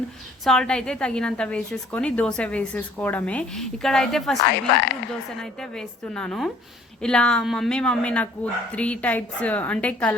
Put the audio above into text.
Salt అయితే తగినంత వేసేసుకొని దోశ వేసేసుకోవడమే. ఇక్కడ అయితే ఫస్ట్ బీట్రూట్ దోశనైతే వేస్తున్నాను. ఇలా మమ్మీ నాకు 3 టైప్స్ అంటే కలర్.